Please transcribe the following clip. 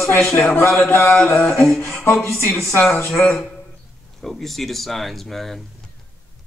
Especially about a dollar. Ay. Hope you see the signs, yeah. Hope you see the signs, man.